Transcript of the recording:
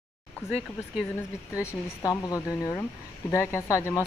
Kuzey Kıbrıs gezimiz bitti ve şimdi İstanbul'a dönüyorum. Giderken sadece